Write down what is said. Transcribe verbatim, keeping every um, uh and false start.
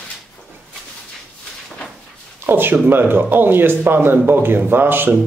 Od siódmego. On jest Panem Bogiem waszym.